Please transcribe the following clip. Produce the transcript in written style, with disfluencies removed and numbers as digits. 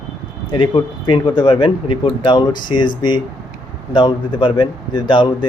Report print করতে পারবেন, report download CSV download দিতে পারবেন। যদি ডাউনলোড।